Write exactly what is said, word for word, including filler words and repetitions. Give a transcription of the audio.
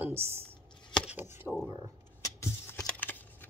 One's flipped over.